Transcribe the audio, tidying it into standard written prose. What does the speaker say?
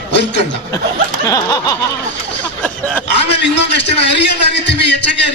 ಅರ್ಕಂಡ. ಆಮೇಲೆ ಇನ್ನೊಂದಷ್ಟು ಜನ ಅರಿಯಲ್ಲ ಅರಿತೀವಿ, ಹೆಚ್ಚಾಗಿ.